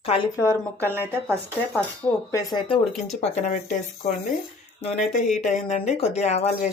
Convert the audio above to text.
Cauliflower ముక్కలను అయితే ఫస్టే పసుపు ఉప్పేసి అయితే ఉడికించి పక్కన పెట్టేసుకోండి. నూనె అయితే హీట్ అయిందండి. కొద్దిగా ఆవాలు.